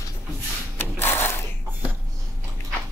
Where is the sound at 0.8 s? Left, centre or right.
Left.